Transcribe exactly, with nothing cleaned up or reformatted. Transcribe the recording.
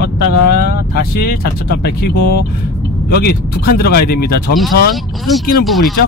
껐다가 다시 좌측 깜빡이 켜고 여기 두 칸 들어가야 됩니다. 점선 끊기는 부분 있죠?